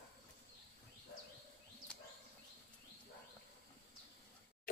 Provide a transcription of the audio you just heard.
(no speech)